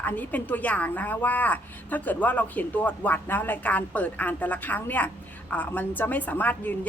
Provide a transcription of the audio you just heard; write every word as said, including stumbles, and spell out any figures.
อันนี้เป็นตัวอย่างนะคะว่าถ้าเกิดว่าเราเขียนตัววัดนะในการเปิดอ่านแต่ละครั้งเนี่ย มันจะไม่สามารถยืน